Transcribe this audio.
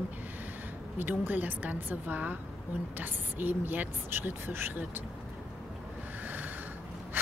Wie dunkel das Ganze war und dass es eben jetzt Schritt für Schritt.